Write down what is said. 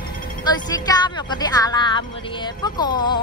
類似監獄嗰啲 alarm 嗰啲嘢，不過。